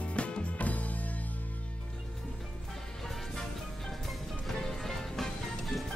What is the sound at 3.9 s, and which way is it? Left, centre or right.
Music, centre.